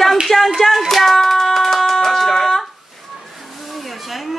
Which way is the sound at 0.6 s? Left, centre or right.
Centre.